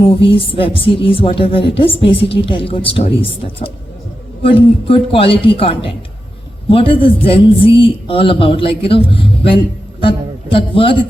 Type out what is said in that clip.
Movies, web series, whatever it is, basically tell good stories. That's all. Good quality content. What is this Gen Z all about? Like, when that word.